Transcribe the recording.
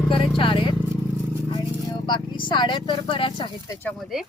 चार आहेत आणि बाकी साड्या तर बऱ्याच आहेत त्याच्यामध्ये.